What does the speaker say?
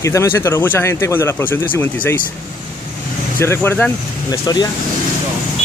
Aquí también se enterró mucha gente cuando la explosión del 56. ¿Sí recuerdan la historia? No.